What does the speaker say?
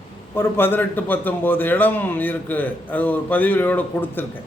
ஒரு 18-19 இடம் இருக்குது. அது ஒரு பதிவுகளோடு கொடுத்துருக்கேன்.